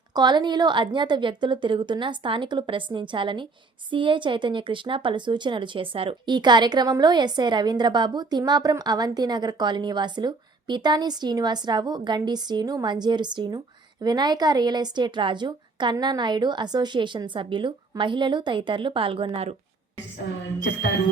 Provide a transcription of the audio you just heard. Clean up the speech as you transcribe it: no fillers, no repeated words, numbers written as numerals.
కాలనీలో అజ్ఞాత వ్యక్తులు తిరుగుతున్న స్థానికులు ప్రశ్నించాలని సీఐ చైతన్యకృష్ణ పలు సూచనలు చేశారు. ఈ కార్యక్రమంలో ఎస్ఐ రవీంద్రబాబు, తిమ్మాపురం అవంతినగర్ కాలనీ వాసులు పితాని శ్రీనివాసరావు, గండి శ్రీను, మంజేరు శ్రీను, వినాయక రియల్ ఎస్టేట్ రాజు, కన్నా నాయుడు, అసోసియేషన్ సభ్యులు, మహిళలు తదితరులు పాల్గొన్నారు. చెప్తారు.